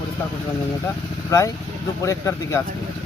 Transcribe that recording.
পরিষ্কার করছিলাম জঙ্গলটা প্রায় দুপুর 1টার দিকে আজকে।